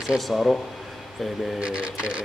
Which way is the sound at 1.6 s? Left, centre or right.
Right.